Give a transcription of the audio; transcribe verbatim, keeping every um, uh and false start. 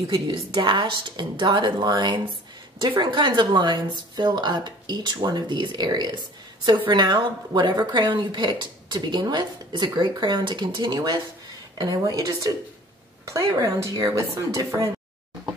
You could use dashed and dotted lines. Different kinds of lines fill up each one of these areas. So for now, whatever crayon you picked to begin with is a great crayon to continue with. And I want you just to play around here with some different.